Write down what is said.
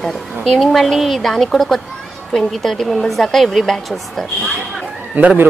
Evening మళ్ళీ దానికి కూడా ఒక 20-30 మెంబర్స్ దాకా ఎవ్రీ బ్యాచ్ వస్తారు. ఇందాక మీరు.